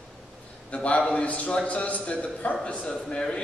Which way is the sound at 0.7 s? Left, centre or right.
Left.